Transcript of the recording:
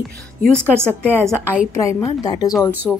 Use कर सकते हैं as a eye primer, that is also.